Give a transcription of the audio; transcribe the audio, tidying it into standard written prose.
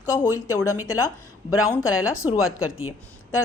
होईल तेवढं मी त्याला ब्राऊन करायला सुरुवात करते. तर.